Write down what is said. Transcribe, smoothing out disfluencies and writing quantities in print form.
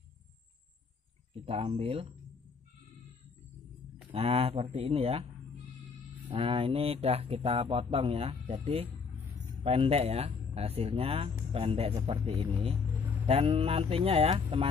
Kita ambil. Nah, seperti ini ya. Nah, ini udah kita potong ya, jadi pendek ya, hasilnya pendek seperti ini. Dan nantinya ya teman.